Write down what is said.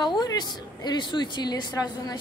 Рисуете или сразу на